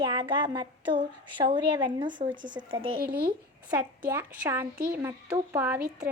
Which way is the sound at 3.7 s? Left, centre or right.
Centre.